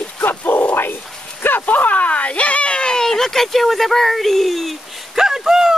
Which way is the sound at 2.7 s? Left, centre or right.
Left.